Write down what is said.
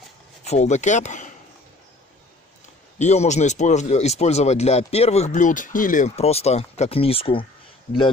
Fold-a-Cap. Ее можно использовать для первых блюд или просто как миску для